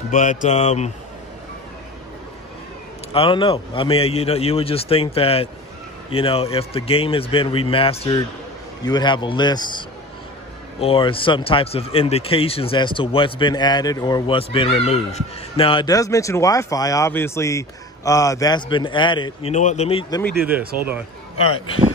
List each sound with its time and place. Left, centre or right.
0.1 s speech: left
3.1 s speech: centre
20.3 s speech: centre